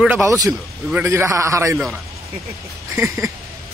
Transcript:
ওটা ভালো ছিল, ওইটা যেটা হারাইলো ওরা।